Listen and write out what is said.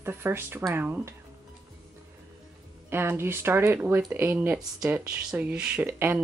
The first round, and you started with a knit stitch, so you should end